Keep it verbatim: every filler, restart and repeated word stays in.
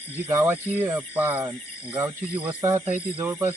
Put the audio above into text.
जी गावाची अ, पा गावची जी वसाहत आहे ती जवळपास.